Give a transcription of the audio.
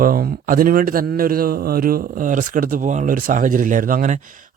അപ്പം അതിനുവേണ്ടി തന്നെ ഒരു റിസ്ക് എടുത്ത് പോകാനുള്ള ഒരു സാഹചര്യം ഇല്ലായിരുന്നു. അങ്ങനെ.